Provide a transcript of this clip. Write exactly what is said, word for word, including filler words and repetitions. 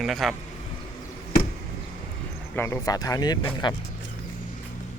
นะครับ ลองดูฝาท้ายนิดนึงครับ